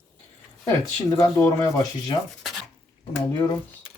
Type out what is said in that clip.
Evet, şimdi ben doğramaya başlayacağım. Bunu alıyorum.